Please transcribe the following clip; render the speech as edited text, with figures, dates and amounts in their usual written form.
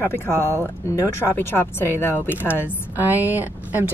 Tropical. No Tropichop today though, because I am